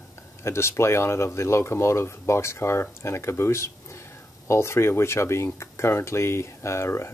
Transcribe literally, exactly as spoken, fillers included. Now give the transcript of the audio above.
A display on it of the locomotive, boxcar, and a caboose, all three of which are being currently uh,